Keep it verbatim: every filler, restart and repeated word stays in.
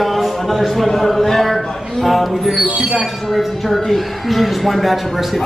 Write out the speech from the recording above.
Another smoker over there. Uh, we do two batches of ribs and turkey, usually just one batch of brisket.